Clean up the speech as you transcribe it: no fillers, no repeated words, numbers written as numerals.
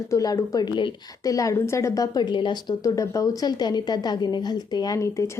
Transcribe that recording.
ते लाडूंचा डब्बा पडलेला असतो. तो डब्बा उचलते आणि त्यात दागिने घालते आणि ते.